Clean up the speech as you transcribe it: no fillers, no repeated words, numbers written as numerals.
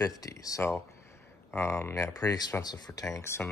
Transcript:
So yeah, pretty expensive for tanks. And